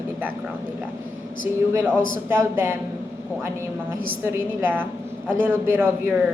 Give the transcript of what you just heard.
Background nila. So you will also tell them kung ano yung mga history nila, a little bit of your